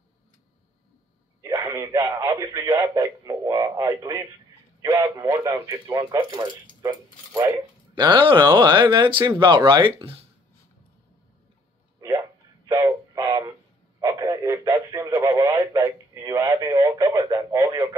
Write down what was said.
Yeah, I mean, obviously you have like, I believe you have more than 51 customers, right? I don't know. That seems about right. Yeah. So, okay, if that seems about right, like you have it all covered then. All your